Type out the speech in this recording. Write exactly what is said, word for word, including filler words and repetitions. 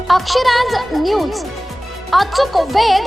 Akshraj news, अचूक वेध.